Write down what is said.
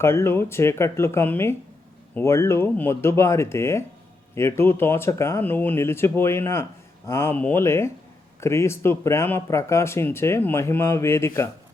కళ్ళు చీకట్లు కమ్మి ఒళ్ళు మొద్దుబారితే ఎటూ తోచక నువ్వు నిలిచిపోయిన ఆ మూలే క్రీస్తు ప్రేమ ప్రకాశించే మహిమా వేదిక.